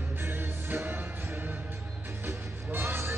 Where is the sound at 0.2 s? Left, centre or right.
Right.